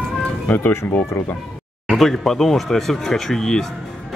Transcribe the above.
Но это очень было круто. В итоге подумал, что я все-таки хочу есть.